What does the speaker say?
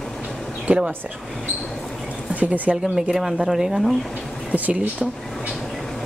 ¿Qué le voy a hacer? Así que si alguien me quiere mandar orégano de chilito.